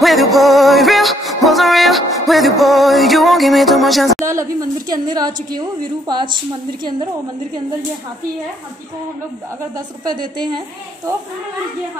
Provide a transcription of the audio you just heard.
With you, boy, real wasn't real with you, boy. You won't give me too much chance. फिलहाल अभी मंदिर के अंदर आ चुकी हूँ, विरूपाक्ष मंदिर के अंदर। और मंदिर के अंदर ये हाथी है, हाथी को हम लोग अगर 10 रुपए देते हैं तो ये।